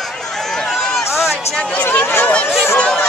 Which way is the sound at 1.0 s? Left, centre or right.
Centre.